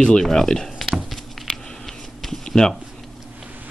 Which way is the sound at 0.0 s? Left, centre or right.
Centre.